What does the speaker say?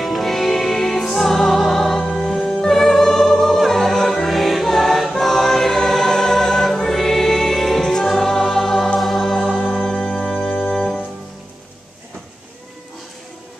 Thee song, through every land by every tongue.